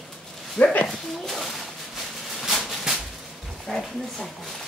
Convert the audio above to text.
Rip it. Right from the center.